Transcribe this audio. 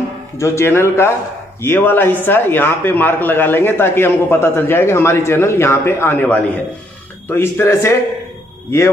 जो चैनल का ये वाला हिस्सा है यहाँ पे मार्क लगा लेंगे ताकि हमको पता चल जाए कि हमारी चैनल यहाँ पे आने वाली है। तो इस तरह से ये।